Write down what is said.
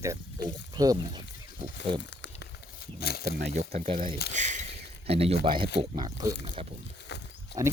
แต่ปลูกเพิ่มนะครับปลูกเพิ่ม ท่านนายกท่านก็ได้ ให้นโยบายให้ปลูกหมากเพิ่มนะครับผม อันนี้